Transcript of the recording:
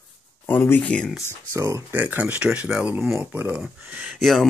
on the weekends, so that kind of stretched it out a little more. But yeah,